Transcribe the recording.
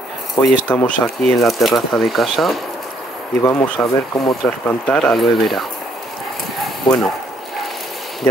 Hoy estamos aquí en la terraza de casa y vamos a ver cómo trasplantar aloe vera. Bueno, ya